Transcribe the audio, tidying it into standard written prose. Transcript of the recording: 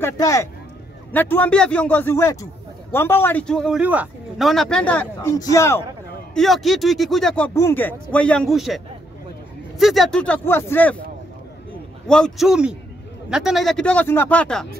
Tukatae na tuambie viongozi wetu ambao walichaguliwa na wanapenda nchi yao, hiyo kitu ikikuja kwa bunge waiangushe. Sisi hatutakuwa slave wa uchumi, na tena ile kidogo tunapata.